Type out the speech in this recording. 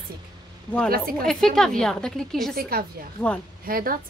Voilà، و effet caviar داك اللي كيجي. Effet caviar. Voilà. هذا.